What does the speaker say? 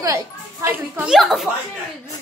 Beautiful.